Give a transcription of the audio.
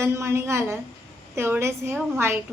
मणी घालाल तेवढेच हे व्हाईट.